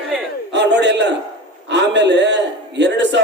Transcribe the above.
ನೋಡಿ ಎಲ್ಲ. ಆಮೇಲೆ 2000.